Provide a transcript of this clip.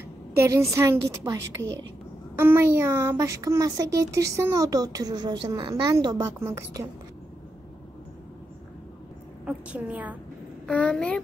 Derin sen git başka yere. Ama ya başka masa getirsen o da oturur o zaman. Ben de o bakmak istiyorum. O kim ya? Aa, merhaba.